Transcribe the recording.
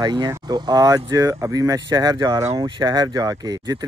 हैं। तो आज अभी मैं शहर जा रहा हूँ, शहर जाके जितनी